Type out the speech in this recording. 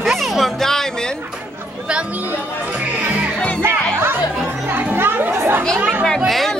This is from Diamond. From me. What is that? Angry Bird.